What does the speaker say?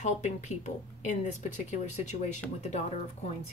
Helping people in this particular situation with the Daughter of Coins.